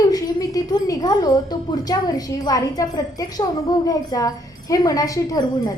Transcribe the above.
दिवशी मी तिथून निघालो तो पुढच्या वर्षी वारीचा प्रत्यक्ष अनुभव घ्यायचा हे मनाशी ठरवूनच.